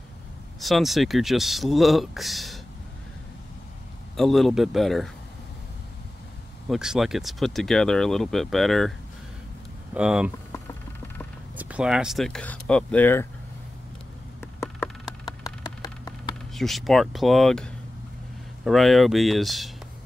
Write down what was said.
Sunseeker just looks a little bit better. Looks like it's put together a little bit better. It's plastic up there. There's your spark plug. The Ryobi is